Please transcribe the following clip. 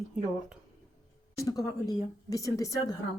Йогурт. Соняшникова олія 80 грам.